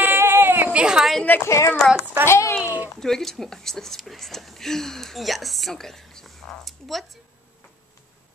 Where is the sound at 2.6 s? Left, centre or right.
Right.